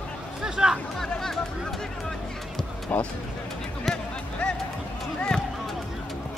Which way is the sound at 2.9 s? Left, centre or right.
Left.